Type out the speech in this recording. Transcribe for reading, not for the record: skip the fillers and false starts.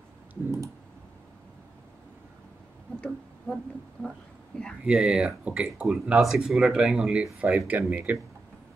What? Yeah. Yeah. Okay, cool. Now 6 people are trying, only 5 can make it.